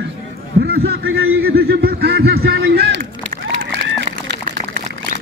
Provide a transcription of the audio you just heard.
Birosoq qilgan yigit uchun bir qarsak chalinglar.